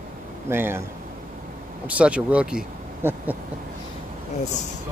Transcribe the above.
Man, I'm such a rookie. That's